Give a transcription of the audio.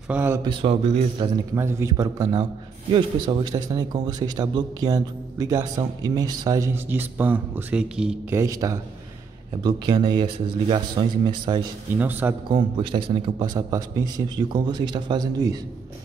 Fala pessoal, beleza? Trazendo aqui mais um vídeo para o canal. E hoje, pessoal, vou estar ensinando aí como você está bloqueando ligação e mensagens de spam. Você que quer estar bloqueando aí essas ligações e mensagens e não sabe como, vou estar ensinando aqui um passo a passo bem simples de como você está fazendo isso.